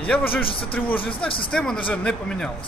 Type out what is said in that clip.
Я вважаю, що це тривожний знак, система, на жаль, не помінялася.